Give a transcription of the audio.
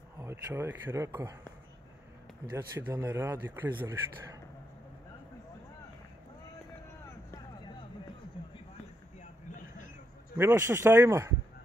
Ovaj čovjek je rekao djeci da ne radi klizalište. Miloše, šta ima?